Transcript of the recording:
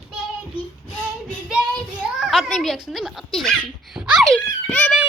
Baby, baby, baby. Atlayamayacaksın değil mi? Atlayacaksın. Ay! Bebeğim.